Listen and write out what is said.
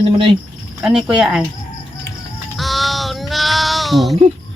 Mo na. Kani kuya ay. Oh, okay.